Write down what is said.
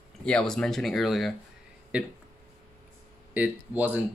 Yeah, I was mentioning earlier, it wasn't